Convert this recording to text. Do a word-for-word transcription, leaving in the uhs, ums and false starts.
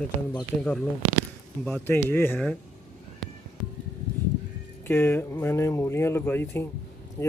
चंद बातें कर लूँ। बातें ये हैं कि मैंने मूलियाँ लगाई थी। ये।